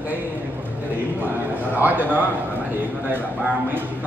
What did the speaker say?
Cái điểm mà đỏ đỏ cho nó là nó hiện ở đây là 3 m.